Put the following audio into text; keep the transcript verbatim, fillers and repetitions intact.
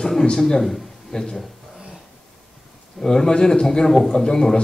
충분히 성장을 했죠. 얼마 전에 통계를 보고 깜짝 놀랐어요.